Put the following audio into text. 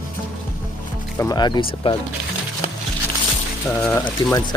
Pamaagi sa pag atiman sa.